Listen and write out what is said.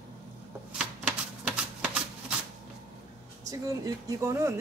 지금 이거는.